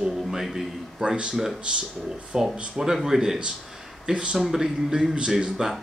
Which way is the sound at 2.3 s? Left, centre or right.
Centre.